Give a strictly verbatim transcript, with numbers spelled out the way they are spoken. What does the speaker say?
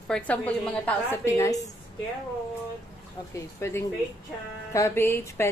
For example, yung mga tao sa Pinas. Carrot, Okay, pwedeng pechay. Cabbage,